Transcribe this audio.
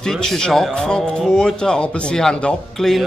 Justiz ist angefragt worden, aber sie haben abgelehnt.